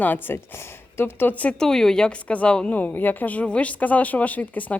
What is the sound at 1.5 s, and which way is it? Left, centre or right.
Speech, centre.